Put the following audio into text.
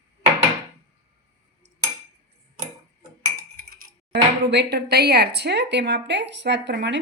હવે આપણું બેટર તૈયાર છે. તેમાં આપણે સ્વાદ પ્રમાણે